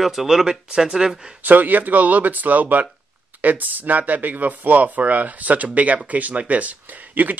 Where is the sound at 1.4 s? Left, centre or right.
Right.